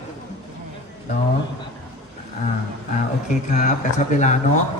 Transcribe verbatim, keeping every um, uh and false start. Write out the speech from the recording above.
เนาะ อ่าอ่าโอเคครับกระชับเวลาเนาะ